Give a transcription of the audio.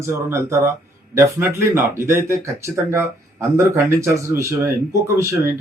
ఎవరైనా వెళ్తారా? Definitely not. ఇదైతే ఖచ్చితంగా అందరూ ఖండించాల్సిన విషయమే. ఇంకొక విషయం ఏంటంటే